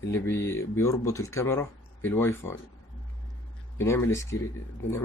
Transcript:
اللي بيربط الكاميرا بالواي فاي. بنعمل.